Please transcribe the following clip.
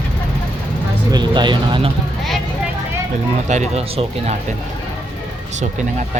Bili tayo ng ano. Bili muna tayo dito sa suki natin. Suki ng atay.